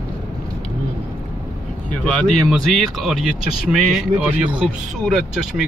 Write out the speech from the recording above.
ये वादी मुज़ीक और ये चश्मे और ये खूबसूरत चश्मे।